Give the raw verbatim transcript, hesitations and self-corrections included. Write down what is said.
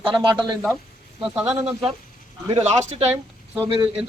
తన మాటలు విందాం. సో సదానందం సార్, మీరు last time so మీరు ఎంత